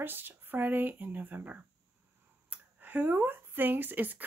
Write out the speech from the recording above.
First Friday in November. Who thinks it's